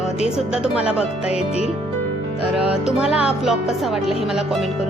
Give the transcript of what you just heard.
ते सुद्धा तुम्हाला बघता येतील. तर तुम्हाला हा व्लॉग कसा वाटला हे मला कॉमेंट करून.